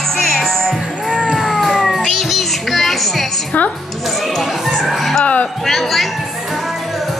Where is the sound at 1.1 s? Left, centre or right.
Right.